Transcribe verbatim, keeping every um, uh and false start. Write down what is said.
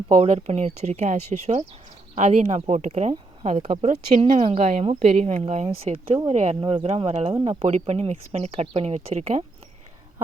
Powder பண்ணி வச்சுருக்கேன் as usual, அதையும் நான் போட்டுக்கிறேன். அதுக்கப்புறம் சின்ன வெங்காயமும் பெரிய வெங்காயமும் சேர்த்து ஒரு இரநூறு கிராம் வரளவு நான் பொடி பண்ணி மிக்ஸ் பண்ணி கட் பண்ணி வச்சுருக்கேன்.